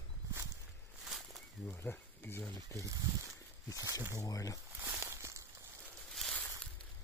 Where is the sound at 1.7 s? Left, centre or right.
Left.